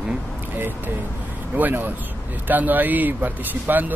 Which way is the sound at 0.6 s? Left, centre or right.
Right.